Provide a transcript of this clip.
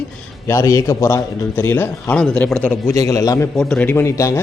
யார் இயக்க போகிறா என்று தெரியல. ஆனால் அந்த திரைப்படத்தோட பூஜைகள் எல்லாமே போட்டு ரெடி பண்ணிட்டாங்க.